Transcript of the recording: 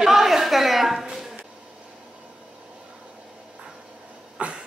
Harjoittelee.